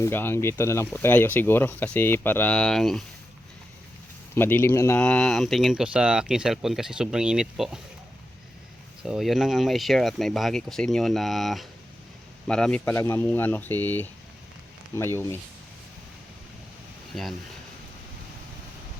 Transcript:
Hanggang dito na lang po tayo siguro kasi parang madilim na ang tingin ko sa aking cellphone kasi sobrang init po. So yun lang ang mai-share at maibahagi ko sa inyo na marami palang mamunga, no, si Mayumi. Yan.